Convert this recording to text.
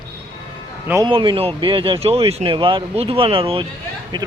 નવમો મહિનો 2024ને વાર બુધવારના રોજ. મિત્રો.